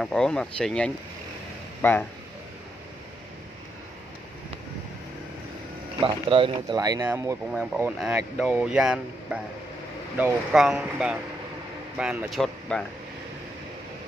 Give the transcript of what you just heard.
បងប្អូនមកខ្ចីញញបាទបាទត្រូវនៅតម្លៃណាមួយពុកម៉ែបងប្អូនអាចដូរយ៉ានបាទដូរកង់បាទបានមួយឈុតបាទ។